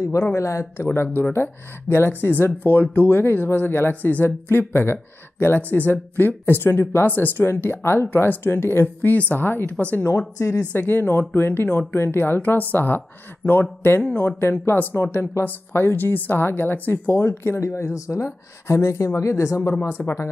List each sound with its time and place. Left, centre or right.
0.3 s speech: left
0.9 s speech: left